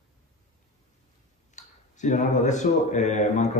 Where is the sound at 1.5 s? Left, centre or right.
Left.